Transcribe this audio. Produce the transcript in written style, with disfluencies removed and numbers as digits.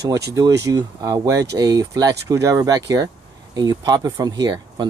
So what you do is you wedge a flat screwdriver back here, and you pop it from here, from